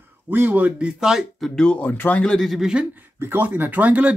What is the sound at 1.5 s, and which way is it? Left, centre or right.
Speech, left.